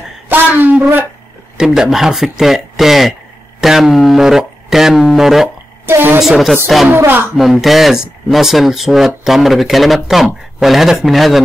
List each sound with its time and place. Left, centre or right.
0.3 s speech: right
1.6 s speech: centre
5.9 s a woman's voice: right
6.1 s speech: centre
7.1 s speech: right
7.3 s speech: centre